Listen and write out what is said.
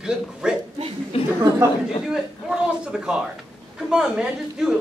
Good grip. Could you do it? We're almost to the car. Come on, man, just do it.